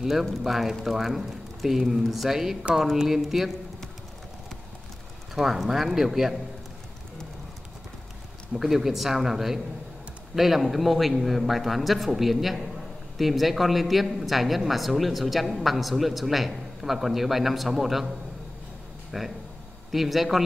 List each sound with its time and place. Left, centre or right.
0.2 s speech: centre
5.3 s speech: centre
8.5 s speech: centre
19.1 s speech: centre